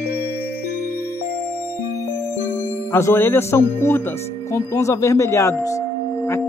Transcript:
As orelhas são curtas, com tons avermelhados. A